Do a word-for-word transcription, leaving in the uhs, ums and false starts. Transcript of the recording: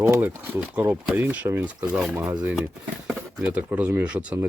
Ролик. Тут коробка інша, він сказав в магазині. Я так розумію, що це не.